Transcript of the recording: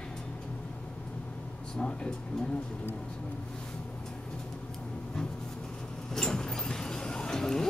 It's not, it might not be doing it today.